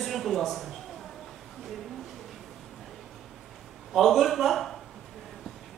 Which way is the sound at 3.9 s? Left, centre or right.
Centre.